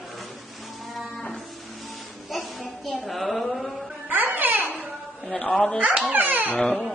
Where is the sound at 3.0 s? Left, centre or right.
Centre.